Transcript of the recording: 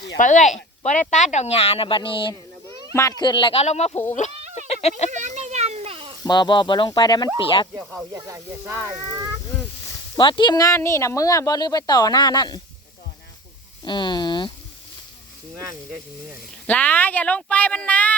ไปเอ้ยบ่ได้ตัดดอกหญ้านะบัดนี้ มัดขึ้นแล้วก็เอาลงมาผูก บ่ลงไปได้มันเปียก เกี่ยวเขาเฮียซ่าเฮียซ่าอยู่ บ่ทีมงานนี่นะเมื่อบ่หรือไปต่อหน้านั่น ทีมงานนี่ได้สิเมื่อ ลาอย่าลงไปมันน้